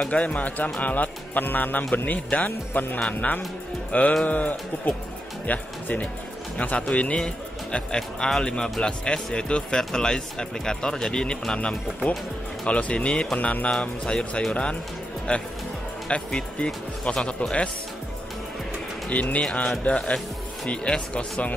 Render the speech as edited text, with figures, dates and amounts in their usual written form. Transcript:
Berbagai macam alat penanam benih dan penanam pupuk ya di sini. Yang satu ini FFA 15S, yaitu Fertilizer Applicator. Jadi ini penanam pupuk. Kalau sini penanam sayur-sayuran FVT 01S. Ini ada FVS